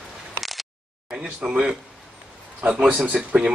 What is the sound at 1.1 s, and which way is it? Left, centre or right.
Speech, centre.